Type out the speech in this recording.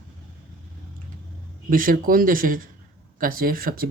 বিশ্বের কোন দেশের কাছে সবচেয়ে